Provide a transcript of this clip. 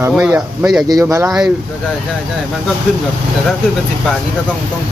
ไม่อยากจะโยนภาระให้ ใช่ใช่ใช่มันก็ขึ้นแบบแต่ถ้าขึ้นเป็น10 บาทนี้ก็ต้อง